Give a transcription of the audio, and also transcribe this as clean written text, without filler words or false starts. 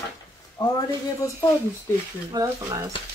Oh, they gave us 40 stickers. Oh, that's nice.